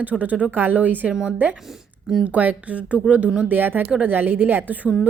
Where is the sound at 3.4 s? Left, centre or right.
Right.